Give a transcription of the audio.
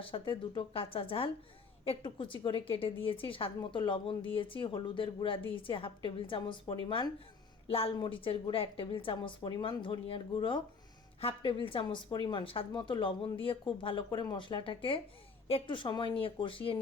সাথে দুটো কাঁচা ঝাল একটু কুচি করে কেটে দিয়েছি, স্বাদ মতো লবণ দিয়েছি, হলুদের গুঁড়া দিয়েছি হাফ টেবিল চামচ পরিমাণ, লাল মরিচের গুঁড়া 1 টেবিল চামচ পরিমাণ, ধনিয়ার গুঁড়ো হাফ টেবিল চামচ পরিমাণ, স্বাদ মতো লবণ দিয়ে খুব ভালো করে মশলাটাকে একটু সময় নিয়ে কষিয়ে।